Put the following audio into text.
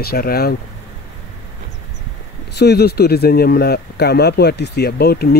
Biashara yangu. So hizo stori zenye mna kama hapo ati si about me.